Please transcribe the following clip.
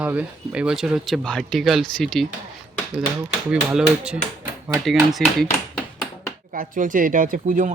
হবে। এবছর হচ্ছে ভার্টিক্যাল সিটি। তো দেখো খুবই ভালো হচ্ছে ভার্টিক্যাল সিটি। কাজ চলছে, এটা হচ্ছে পুজো।